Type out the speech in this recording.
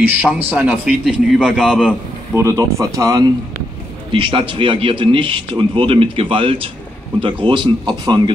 Die Chance einer friedlichen Übergabe wurde dort vertan. Die Stadt reagierte nicht und wurde mit Gewalt unter großen Opfern.